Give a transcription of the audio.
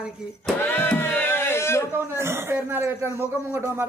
లోకం ఉన్నందుకు పేరునాలు పెట్టాను. ముఖం ముంగట.